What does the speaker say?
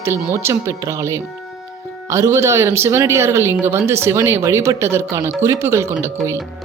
மோட்சம் பெற்ற ஆலயம். 60,000 சிவனடியார்கள் இங்கு வந்து சிவனை வழிபட்டதற்கான குறிப்புகள் கொண்ட கோயில்.